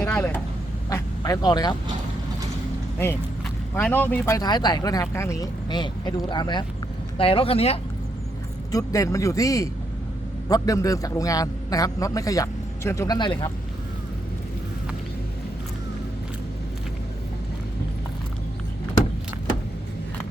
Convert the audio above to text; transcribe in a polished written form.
ได้เลย ไปกันต่อเลยครับ นี่ภายนอกมีไฟท้ายแตกด้วยนะครับข้างนี้นี่ให้ดูตามนะครับแต่รถคันนี้ จุดเด่นมันอยู่ที่ รถเดิมๆจากโรงงานนะครับน็อตไม่ขยับเชิญชมด้านในเลยครับ